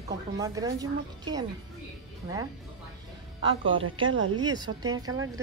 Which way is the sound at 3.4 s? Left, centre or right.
Centre.